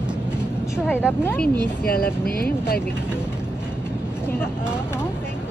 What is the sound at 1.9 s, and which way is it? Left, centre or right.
Speech, left.